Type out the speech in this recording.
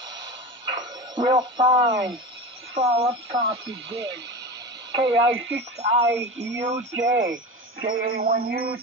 Real fine. Solid copy, dig. KI6IUJ, JA1U.